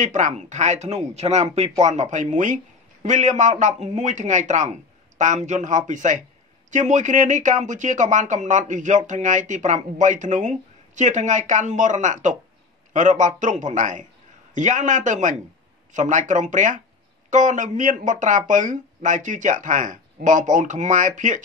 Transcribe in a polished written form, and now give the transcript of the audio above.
5 ខែធ្នូ ឆ្នាំ2021 វេលាម៉ោង11ថ្ងៃត្រង់ តាមយន្តហោះពិសេស។ ជាមួយគ្នានេះ កម្ពុជាក៏បានកំណត់យកថ្ងៃទី8ធ្នូ ជាថ្ងៃកាន់មរណទុក្ខរបស់ទ្រង់ផងដែរ។ យ៉ាងណាទៅមិញ សម្ដេចក្រុមព្រះក៏នៅមានបុត្រាពៅដែលជឿជាក់ថា បងប្អូនខ្មែរភាគ